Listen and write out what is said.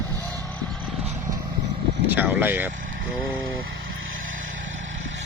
ชาวไร่ครับ โอ้